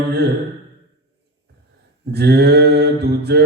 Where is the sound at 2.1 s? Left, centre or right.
Right.